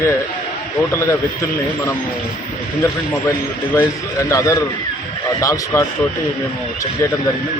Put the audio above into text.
టోటల్గా వ్యక్తుల్ని మనము finger print mobile device and other dog squad తోటి మేము చెక్ చేయడం జరిగింది.